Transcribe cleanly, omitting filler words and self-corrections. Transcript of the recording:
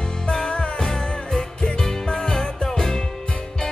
Kick my door.